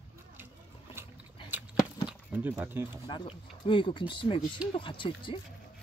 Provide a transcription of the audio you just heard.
완전 마팅이 같아. 나도 왜 이거 김치찜에 이거 심도 같이 했지?